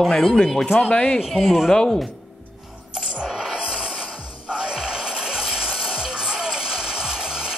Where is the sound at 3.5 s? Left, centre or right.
Centre.